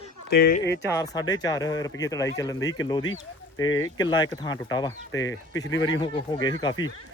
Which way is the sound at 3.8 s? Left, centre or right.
Centre.